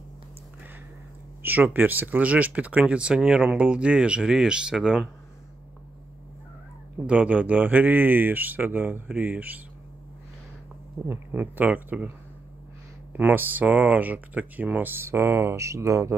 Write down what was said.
Що, Персик, лежиш під кондиціонером, балдієш, грієшся, да? Да-да-да, грієшся, да, грієшся. Так тобі. Масажик такий, масаж, да-да.